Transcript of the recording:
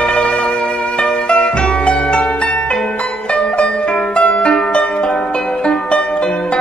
(no speech)